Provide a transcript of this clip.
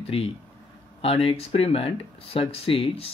3. An experiment succeeds.